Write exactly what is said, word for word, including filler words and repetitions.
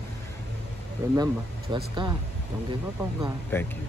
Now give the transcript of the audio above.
Remember, trust God. Don't give up on God. Thank you.